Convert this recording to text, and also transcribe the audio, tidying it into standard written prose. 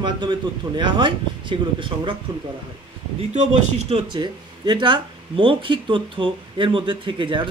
মাধ্যমে তথ্য নেওয়া হয়, সেগুলোকে সংরক্ষণ করা হয়। দ্বিতীয় বৈশিষ্ট্য হচ্ছে এটা মৌখিক তথ্য এর মধ্যে থেকে যায়।